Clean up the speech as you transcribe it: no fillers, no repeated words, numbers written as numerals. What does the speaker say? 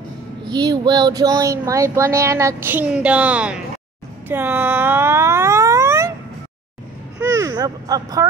You will join my banana kingdom. Done. A part.